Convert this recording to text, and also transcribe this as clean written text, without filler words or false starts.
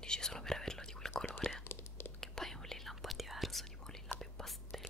Dici solo per averlo di quel colore, che poi è un lilla un po' diverso, tipo un lilla più pastello.